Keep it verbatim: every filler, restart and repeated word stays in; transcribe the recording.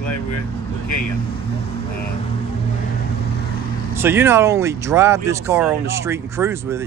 Glad we, we can. Uh, So you not only drive this car on the street and cruise with it,